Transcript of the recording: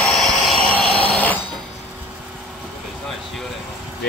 袂啥会烧咧吼。